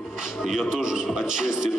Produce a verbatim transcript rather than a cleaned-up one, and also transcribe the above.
Я тоже отчасти.